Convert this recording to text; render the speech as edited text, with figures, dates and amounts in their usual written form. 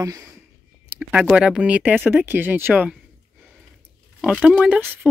Agora a bonita é essa daqui, gente, ó. Ó o tamanho das